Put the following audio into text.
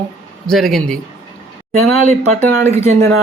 జరిగింది. తెనాలి పట్టణానికి చెందిన.